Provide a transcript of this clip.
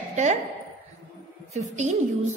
Chapter 15, use.